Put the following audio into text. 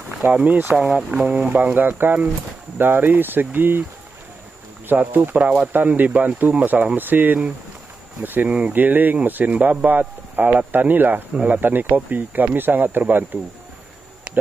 Kami sangat membanggakan dari segi satu perawatan dibantu masalah mesin, mesin giling, mesin babat, alat tani lah, alat tani kopi, kami sangat terbantu.